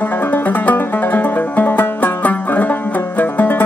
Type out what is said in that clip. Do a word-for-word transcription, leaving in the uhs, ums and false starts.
(no speech)